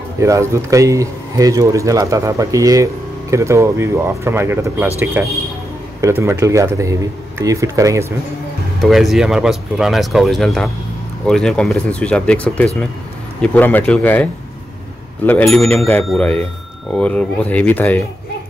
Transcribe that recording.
ये राजदूत का ही है जो ओरिजिनल आता था, बाकी ये खैर तो अभी आफ्टर मार्केट है तो प्लास्टिक का है, पहले तो मेटल के आते थे हेवी। तो ये फिट करेंगे इसमें। तो गाइस ये हमारे पास पुराना इसका ओरिजिनल था, original combination switch आप देख सकते हो इसमें। ये पूरा मेटल का है, मतलब एल्यूमिनियम का है पूरा ये, और बहुत हेवी था ये।